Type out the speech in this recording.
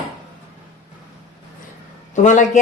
तुम्हाला.